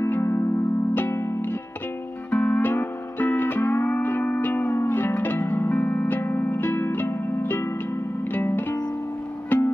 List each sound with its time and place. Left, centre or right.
0.0 s music: left